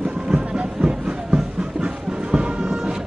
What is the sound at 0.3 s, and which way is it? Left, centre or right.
Music, right.